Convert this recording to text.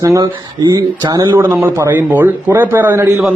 പ്രശ്നങ്ങൾ ഈ ചാനലിലൂടെ നമ്മൾ പറയുമ്പോൾ കുറെ പേർ അതിനിടയിൽ വന്ന്.